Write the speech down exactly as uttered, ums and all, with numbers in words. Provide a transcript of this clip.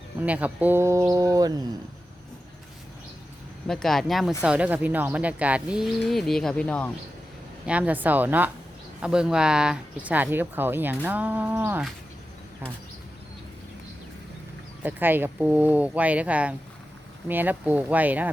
มึงเนี่ยค่ะปูน บรรยากาศยามมื้อเช้าเด้อค่ะพี่น้องบรรยากาศดีดีค่ะพี่น้อง ยามเช้าๆเนาะเอาเบิ่งว่าพี่ชาติที่กับเขาวอีหยังเนาะ ค่ะ ตะไคร้กับปลูกไว้เด้อค่ะ แม่ละปลูกไว้นะคะ